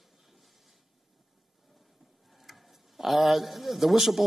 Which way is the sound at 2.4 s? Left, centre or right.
Centre.